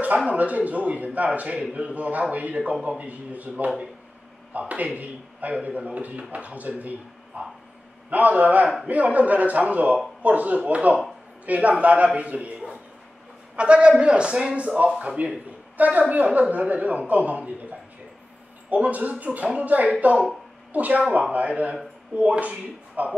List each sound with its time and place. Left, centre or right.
0.3 s a man's voice: right
13.6 s a man's voice: right